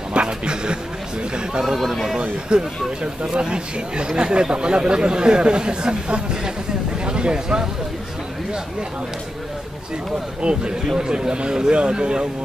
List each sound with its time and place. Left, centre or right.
0.1 s a sound: right
1.3 s a man's voice: right
1.8 s speech: centre
2.5 s speech: right
10.4 s a man's voice: right